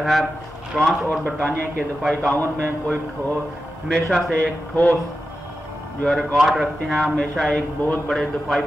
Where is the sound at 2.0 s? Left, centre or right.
Centre.